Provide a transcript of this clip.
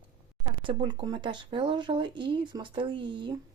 Так, цибульку ми теж виложили і змастили її.